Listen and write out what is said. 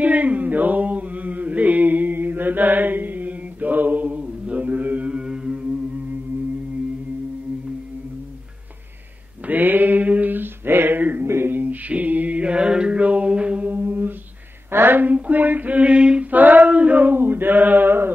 Only the light of the moon. This fair maid she arose and quickly followed.